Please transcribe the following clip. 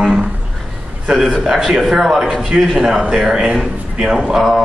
So there's actually a fair lot of confusion out there, and you know,